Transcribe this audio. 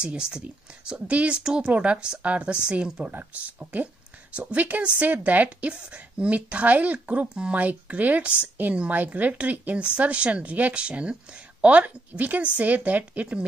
CH3. So these two products are the same products. Okay. So we can say that if methyl group migrates in migratory insertion reaction, or we can say that it